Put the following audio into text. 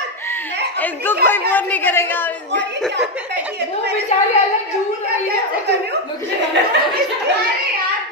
इसको कोई फोन नहीं करेगा। और ये क्या पे बैठी है? वो बेचारी अलग झूठ रही है। अरे यार।